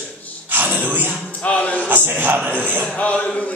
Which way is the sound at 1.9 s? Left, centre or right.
Right.